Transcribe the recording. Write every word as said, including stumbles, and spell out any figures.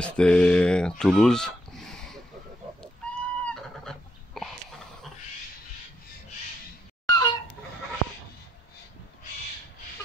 Este Toulouse.